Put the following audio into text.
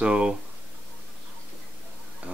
So.